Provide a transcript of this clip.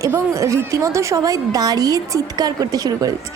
এবং রীতিমতো সবাই দাঁড়িয়ে চিৎকার করতে শুরু করেছে।